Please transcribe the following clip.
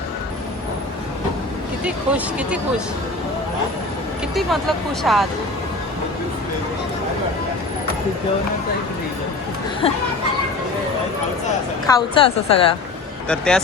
किती खुश, किती खुश, किती मतलब खुश आहात. जेवणाचा एक रील. खाऊचा असं सगळा. तर त्या.